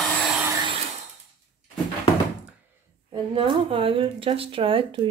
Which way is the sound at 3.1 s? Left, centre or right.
Centre.